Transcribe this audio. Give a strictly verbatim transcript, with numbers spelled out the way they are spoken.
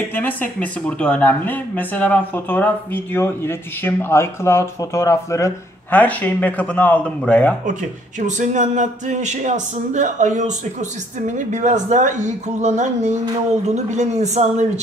Yedekleme sekmesi burada önemli. Mesela ben fotoğraf, video, iletişim, iCloud fotoğrafları, her şeyin backup'ını aldım buraya. Okey. Şimdi bu senin anlattığın şey aslında iOS ekosistemini biraz daha iyi kullanan, neyin ne olduğunu bilen insanlar için.